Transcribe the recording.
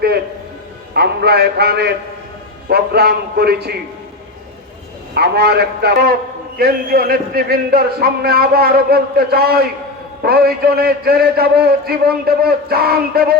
আমরা এখানে প্রোগ্রাম করেছি। আমার একটা কেন্দ্রীয় নেতৃবৃন্দের সামনে আবারও বলতে চাই, প্রয়োজনে জেলে যাব, জীবন দেব, জান দেব।